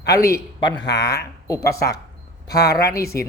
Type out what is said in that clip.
อริปัญหา อุปสรรค ภาระหนี้สิน